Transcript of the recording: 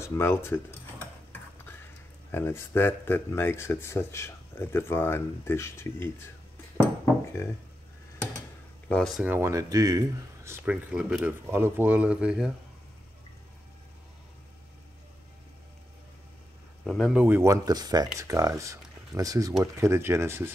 Melted, and it's that that makes it such a divine dish to eat. Okay, last thing I want to do, sprinkle a bit of olive oil over here. Remember, we want the fat, guys. This is what ketogenesis